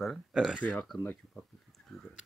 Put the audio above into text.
Evet. Köy hakkındaki ufak bir fikri.